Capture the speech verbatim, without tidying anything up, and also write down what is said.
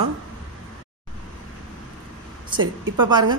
சரி, இப்போ பாருங்கள்.